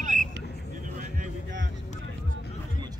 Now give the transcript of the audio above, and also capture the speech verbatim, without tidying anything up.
Either way, hey, we got.